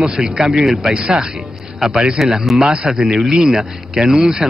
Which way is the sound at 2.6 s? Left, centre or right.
Centre.